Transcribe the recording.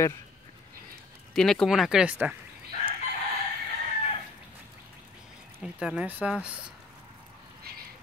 Tiene como una cresta. Ahí están esas.